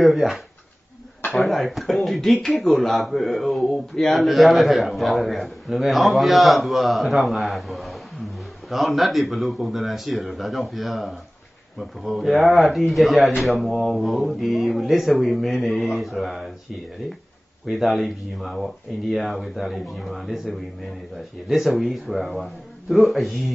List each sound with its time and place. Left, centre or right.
0.0 s speech: centre
17.6 s speech: centre